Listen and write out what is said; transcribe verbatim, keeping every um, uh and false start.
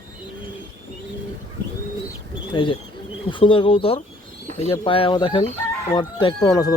এই যে খুব সুন্দর কবুতর। এই যে পায়ে আমার দেখেন, আমার ট্যাগ পরানো আছে।